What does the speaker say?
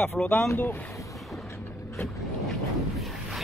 Flotando.